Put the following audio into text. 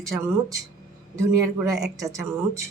চামচ, ধনিয়ার গুঁড়া 1 চা চামচ।